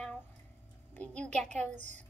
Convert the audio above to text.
Now, you geckos.